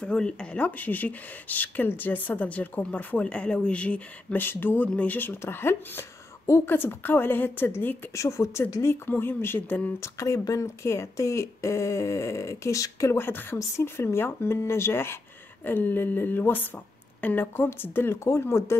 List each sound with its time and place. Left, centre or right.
0.0 s speech: centre; by 8.0 s left
8.1 s speech: left
8.8 s a woman's voice: left
9.9 s speech: left
13.2 s a woman's voice: left